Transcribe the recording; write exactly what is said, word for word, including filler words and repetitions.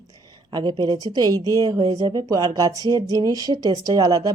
আগে পেরেছি, তো এই দিয়ে হয়ে যাবে। আর গাছের জিনিসের টেস্টটাই আলাদা।